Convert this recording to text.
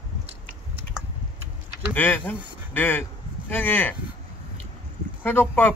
내 생에 회덮밥.